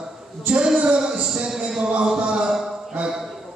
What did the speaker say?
General statement nu Allahu Ta'ala,